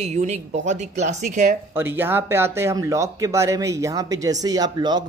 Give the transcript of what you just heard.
Unique, बहुत ही classic है। और यहाँ पे आते हैं हम लॉक के बारे में। यहाँ पे जैसे ही आप लॉक